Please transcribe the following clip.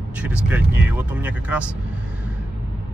Через 5 дней. Вот у меня как раз.